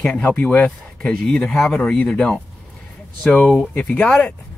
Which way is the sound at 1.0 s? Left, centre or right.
Centre.